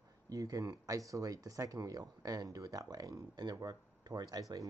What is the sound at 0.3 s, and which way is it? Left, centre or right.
Speech, right.